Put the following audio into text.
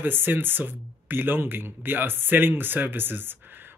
A sense of belonging. They are selling services.